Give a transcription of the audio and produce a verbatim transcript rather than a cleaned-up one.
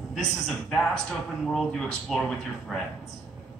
This is a vast open world you explore with your friends.